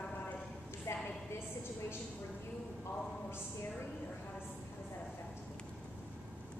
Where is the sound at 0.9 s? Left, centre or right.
Left.